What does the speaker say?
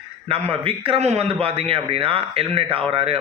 நம்ம விக்ரமும் வந்து பார்த்தீங்க அப்படின்னா எலிமினேட் ஆகுறாரு.